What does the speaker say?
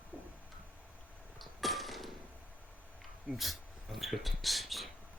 Kanka toksik.